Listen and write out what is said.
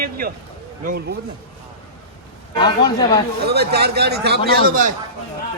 મેહુલ ભૂપત ને. આ કોણ છે ભાઈ? હાલો ભાઈ, ચાર ગાડી છાપરી, હાલો ભાઈ.